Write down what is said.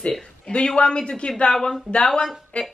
Do you want me to keep that one? That one,